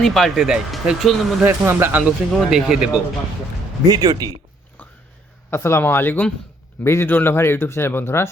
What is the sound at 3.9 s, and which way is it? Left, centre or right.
Speech, right.